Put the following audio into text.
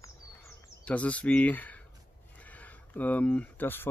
Das ist wie das von